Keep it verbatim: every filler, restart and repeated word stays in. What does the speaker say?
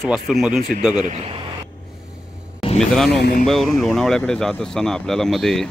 वास्तूंमधून सिद्ध करते. मित्रांनो, मुंबईवरून लोणावळ्याकडे जात असताना आपल्याला मध्ये.